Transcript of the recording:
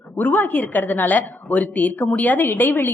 உருவாகி இருக்கிறதுனால ஒரு தீர்க்க முடியாத இடைவெளி.